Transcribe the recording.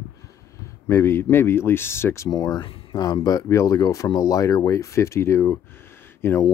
Maybe at least 6 more, but be able to go from a lighter weight 50 to, you know,